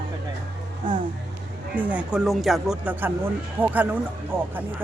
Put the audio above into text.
นี่ไง คนลงจากรถแล้วคันนู้นพอคันนู้นออกคันนี้ก็